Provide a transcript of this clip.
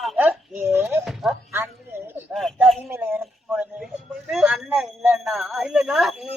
ஏ அண்ணி தனிமையில இருக்கும் பொழுது அண்ணன் இல்லைன்னா இல்லைன்னா?